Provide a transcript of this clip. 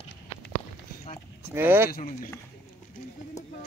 ଏ। ଶୁଣୁଛି।